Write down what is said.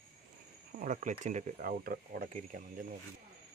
അവിടെ ക്ലച്ചിന്റെ ഔട്ടർ ഉടക്കിയിരിക്കാൻ നോക്കി.